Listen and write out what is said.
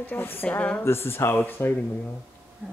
Excited. This is how exciting we are.